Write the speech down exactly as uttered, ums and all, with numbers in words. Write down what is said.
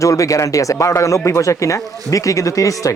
জ্বলবে, গ্যারান্টি আছে। বারো টাকা নব্বই পয়সা কিনা, বিক্রি কিন্তু তিরিশ টাকা।